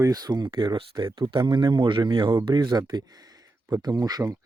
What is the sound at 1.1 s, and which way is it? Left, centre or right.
A man's voice, right.